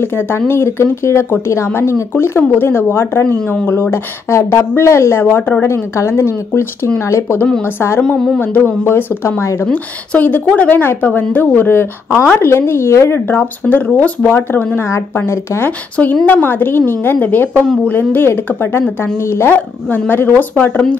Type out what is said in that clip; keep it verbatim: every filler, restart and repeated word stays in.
இந்த தண்ணி இருக்குன்னு கீழே கொட்டிடாமல் நீங்கள் குளிக்கும்போது இந்த வாட்டரை நீங்கள் உங்களோட டப்பில் இல்லை வாட்டரோட நீங்கள் கலந்து நீங்கள் குளிச்சிட்டிங்கனாலே போதும், உங்கள் சருமமும் வந்து ரொம்பவே சுத்தமாயிடும். ஸோ இது கூடவே நான் இப்போ வந்து ஒரு ஆறுலேருந்து ஏழு ட்ராப்ஸ் வந்து ரோஸ் வாட்டர் வந்து நான் ஆட் பண்ணியிருக்கேன். ஸோ இந்த மாதிரி நீங்கள் இந்த வேப்பம்பூலேருந்து எடுக்கப்பட்ட அந்த தண்ணியில் அந்த மாதிரி ரோஸ் வாட்டரும்